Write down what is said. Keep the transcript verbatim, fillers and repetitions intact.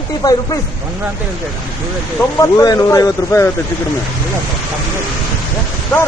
Five rupees. ತೊಂಬತ್ತು ಹೂವೇ ನೂರೈವತ್ತು ರೂಪಾಯಿ ಆಗುತ್ತೆ ಹೆಚ್ಚು ಕಡಿಮೆ. ಸರ್.